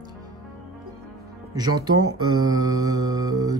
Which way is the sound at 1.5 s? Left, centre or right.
Centre.